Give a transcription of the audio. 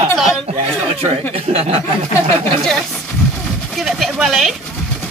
Yeah, it's not a trick. And just give it a bit of welly.